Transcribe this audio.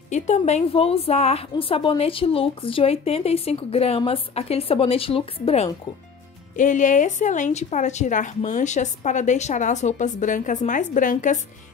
E também vou usar um sabonete Lux de 85 gramas, aquele sabonete Lux branco. Ele é excelente para tirar manchas, para deixar as roupas brancas mais brancas.